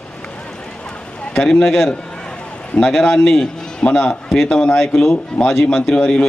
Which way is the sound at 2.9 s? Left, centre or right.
Centre.